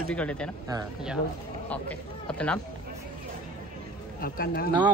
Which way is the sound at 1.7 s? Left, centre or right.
Centre.